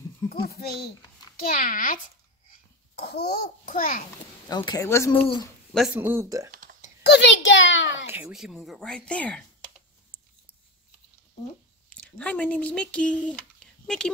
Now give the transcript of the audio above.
Goofy cat, cool cat. Okay, let's move. Let's move the Goofy cat. Okay, we can move it right there. Hi, my name is Mickey. Mickey.